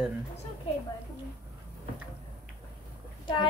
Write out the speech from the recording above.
It's okay, buddy. Guys.